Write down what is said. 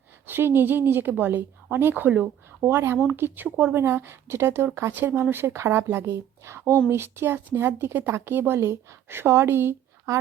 শ্রী নিজেই নিজেকে বলে, অনেক হলো, ও আর এমন কিচ্ছু করবে না যেটাতে ওর কাছের মানুষের খারাপ লাগে। ও মিষ্টি আর স্নেহার দিকে তাকিয়ে বলে, সরি। আর।